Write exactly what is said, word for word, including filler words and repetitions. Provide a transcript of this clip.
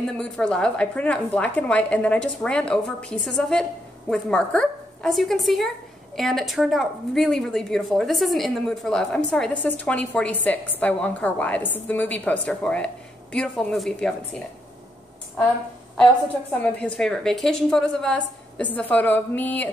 In the Mood for Love. I printed it out in black and white, and then I just ran over pieces of it with marker, as you can see here, and it turned out really, really beautiful. Or this isn't In the Mood for Love. I'm sorry, this is twenty forty-six by Wong Kar-wai. This is the movie poster for it. Beautiful movie if you haven't seen it. Um, I also took some of his favorite vacation photos of us. This is a photo of me.